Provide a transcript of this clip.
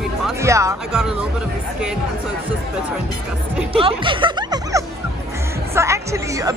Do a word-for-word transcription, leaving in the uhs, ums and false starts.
Part. Yeah. I got a little bit of the skin, and so it's just bitter and disgusting. Okay. So actually, you're a